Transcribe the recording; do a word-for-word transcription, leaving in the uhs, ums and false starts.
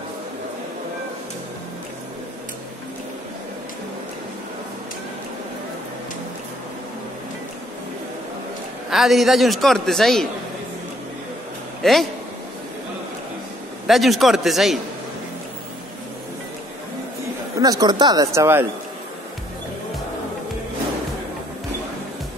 Adri, dalle uns cortes aí. Eh? Dalle uns cortes aí. Unas cortadas, chaval.